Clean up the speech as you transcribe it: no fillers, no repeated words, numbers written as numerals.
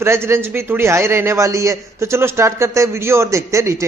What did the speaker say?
Price range भी थोड़ी high रहने वाली है। तो चलो स्टार्ट करते हैं वीडियो और देखते हैं डिटेल।